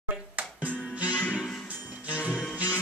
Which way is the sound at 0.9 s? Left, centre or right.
Right.